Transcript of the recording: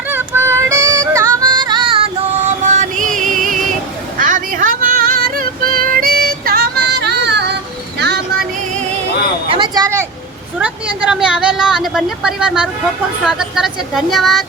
પડે તમારા નોમની, આવી હવાર પડે તમારા નામની. એમાં જ્યારે સુરતની અંદર અમે આવેલા અને બંને પરિવાર મારું ખૂબ ખૂબ સ્વાગત કરે છે. ધન્યવાદ.